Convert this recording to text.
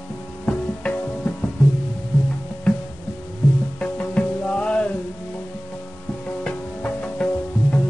(no speech)